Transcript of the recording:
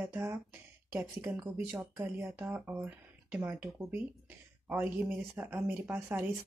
था, कैप्सिकम को भी चॉप कर लिया था और टमाटो को भी। और ये मेरे पास सारे।